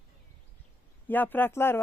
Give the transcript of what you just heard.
Yapraklar var.